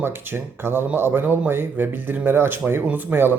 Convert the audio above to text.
Olmak için kanalıma abone olmayı ve bildirimleri açmayı unutmayalım.